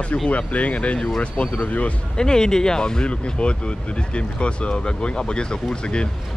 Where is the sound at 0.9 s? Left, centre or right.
Centre.